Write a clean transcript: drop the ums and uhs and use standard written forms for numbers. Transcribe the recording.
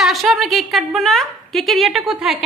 আসো, আমরা কেক কাটবো না। কেকের ইয়েটা কোথায়?